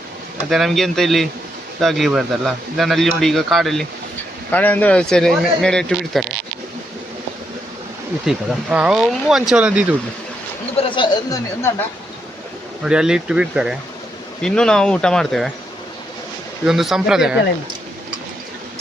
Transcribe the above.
ಮತ್ತೆ ನಮಗೆ ಎಂತ ಇಲ್ಲಿ ಇದಾಗ್ಲಿ ಬರ್ದಲ್ಲ. ಇದನ್ನು ಅಲ್ಲಿ ನೋಡಿ, ಈಗ ಕಾಡಲ್ಲಿ, ಕಾಡು ಅಂದರೆ ಸರಿ ಮೇಲೆ ಇಟ್ಟು ಬಿಡ್ತಾರೆ. ಹಾಂ, ಅಂಚೆ ಇದು ನೋಡಿ, ಅಲ್ಲಿ ಇಟ್ಟು ಬಿಡ್ತಾರೆ. ಇನ್ನು ನಾವು ಊಟ ಮಾಡ್ತೇವೆ. ಇದೊಂದು ಸಂಪ್ರದಾಯ.